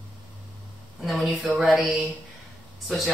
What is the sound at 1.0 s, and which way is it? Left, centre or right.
Speech, centre.